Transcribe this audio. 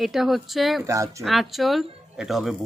এটা হচ্ছে এটা আঁচল। আঁচল। এটা হবে।